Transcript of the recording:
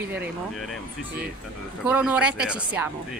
Arriveremo? Arriveremo, sì. Ancora un'oretta e ci siamo. Sì.